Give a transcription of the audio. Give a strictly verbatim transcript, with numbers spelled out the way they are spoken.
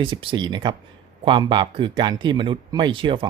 ที่สิบสี่นะครับความบาปคือการที่มนุษย์ไม่เชื่อฟัง